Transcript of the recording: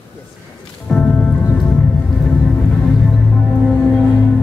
Yes.